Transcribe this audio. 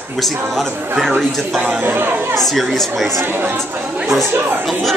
We're seeing a lot of very defined, serious waistlines. There's a little